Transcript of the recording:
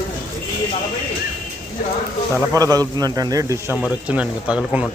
తలపర తగులుతుందంటండి. December వచ్చిందండి, ఇంకా తగలకుండా.